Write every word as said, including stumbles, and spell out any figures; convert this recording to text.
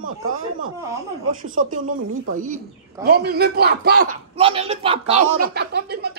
Calma. Calma. Oxe, só tem o nome limpo aí. Calma. Nome limpo a porra! Nome limpo a porra! Não tá todo.